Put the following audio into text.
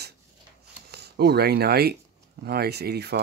Oh, Ray Knight. Nice, 85.